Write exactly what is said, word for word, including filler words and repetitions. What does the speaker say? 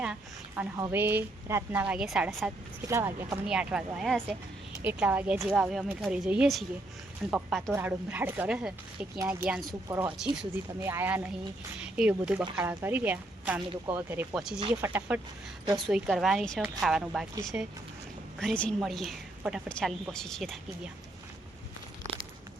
અને હવે રાતના વાગે સાડા સાત, કેટલા વાગ્યા ખબર નહીં, આઠ વાગવા આવ્યા હશે એટલા વાગ્યા જેવા હવે અમે ઘરે જઈએ છીએ. અને પપ્પા તો રાડો રાડ કરે છે કે ક્યાં ગયા ને શું કરો, હજી સુધી તમે આવ્યા નહીં, એવું બધું બખાડા કરી રહ્યા. પણ અમે લોકો હવે ઘરે પહોંચી જઈએ ફટાફટ. રસોઈ કરવાની છે, ખાવાનું બાકી છે. ઘરે જઈને મળીએ. ફટાફટ ચાલીને પહોંચી જઈએ, થાકી ગયા.